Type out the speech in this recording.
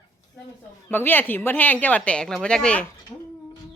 บักเวียถิ่มเบิดแห้งเจ้าว่าแตกแล้วบ่จักเด้